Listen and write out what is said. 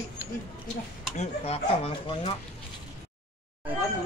Kaka, mga na.